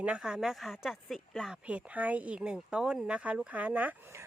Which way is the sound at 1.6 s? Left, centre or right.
Right.